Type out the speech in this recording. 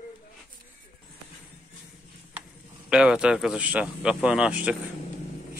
Evet arkadaşlar, kapağını açtık.